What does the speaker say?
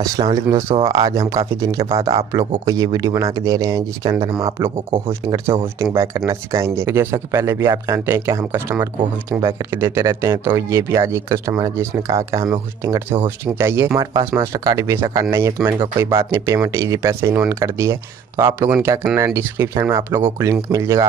अस्सलाम वालेकुम दोस्तों, आज हम काफ़ी दिन के बाद आप लोगों को ये वीडियो बना के दे रहे हैं जिसके अंदर हम आप लोगों को होस्टिंगर से होस्टिंग बाय करना सिखाएंगे। तो जैसा कि पहले भी आप जानते हैं कि हम कस्टमर को होस्टिंग बाय करके देते रहते हैं, तो ये भी आज एक कस्टमर है जिसने कहा कि हमें होस्टिंगर से होस्टिंग चाहिए, हमारे पास master card visa card नहीं है। तो मैंने कहा कोई बात नहीं, पेमेंट ईजी पैसे इन्होंने कर दी है। तो आप लोगों ने क्या करना है, डिस्क्रिप्शन में आप लोगों को लिंक मिल जाएगा।